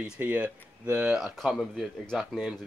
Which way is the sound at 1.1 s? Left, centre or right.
Centre.